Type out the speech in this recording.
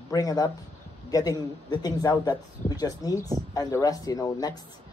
Bring it up, getting the things out that we just need, and the rest, you know, next.